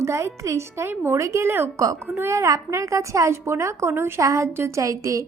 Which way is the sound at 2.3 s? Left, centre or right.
Right.